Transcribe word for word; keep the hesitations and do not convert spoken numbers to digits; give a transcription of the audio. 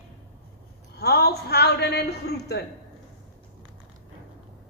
Halt houden en groeten.